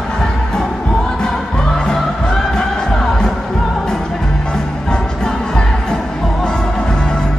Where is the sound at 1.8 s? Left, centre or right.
Centre.